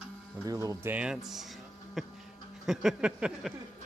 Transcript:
We'll do a little dance.